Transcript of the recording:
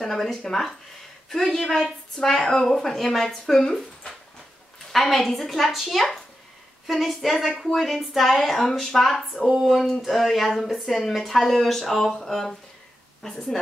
Dann aber nicht gemacht. Für jeweils 2 Euro von ehemals 5. Einmal diese Clutch hier. Finde ich sehr, sehr cool, den Style. Schwarz und ja, so ein bisschen metallisch auch. Was ist denn das?